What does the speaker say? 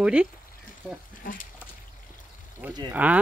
우리? 어제.